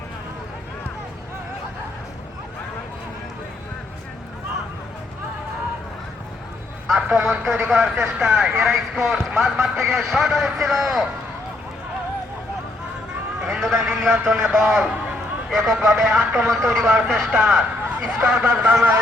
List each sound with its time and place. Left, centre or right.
6.9 s a man's voice: centre
13.5 s a man's voice: centre
16.0 s speech: centre
16.5 s speech: centre